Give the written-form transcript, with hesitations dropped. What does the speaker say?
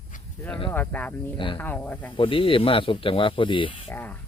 รอตามนี้ละเฮาว่าซั่น พอดีมาสมจังหวะพอดี จ้า